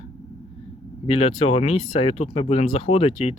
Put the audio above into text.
Біля цього місця. І тут ми будемо заходити і йти.